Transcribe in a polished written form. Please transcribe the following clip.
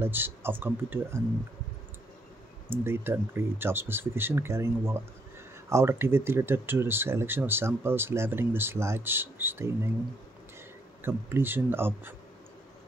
Of computer and data entry. Job specification: carrying out activity related to the selection of samples, labeling the slides, staining, completion of.